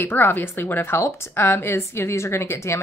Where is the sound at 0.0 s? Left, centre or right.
Left.